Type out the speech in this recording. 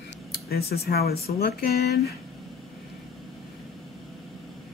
This is how it's looking.